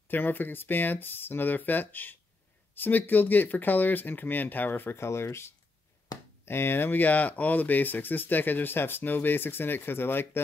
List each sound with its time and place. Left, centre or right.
0.1 s speech: left
4.9 s speech: left